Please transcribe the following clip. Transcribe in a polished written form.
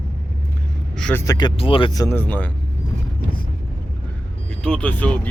Щось таке твориться, не знаю. І тут ось.